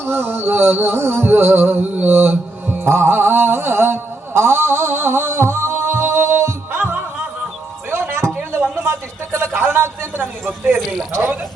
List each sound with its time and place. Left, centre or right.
0.0 s music: right
1.8 s mantra: right
2.1 s mantra: right
7.9 s music: right
8.7 s a sound: right
9.6 s a man's voice: right
11.1 s speech: right